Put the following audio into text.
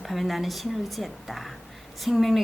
하며 나는 신을 의지했다. 생명력.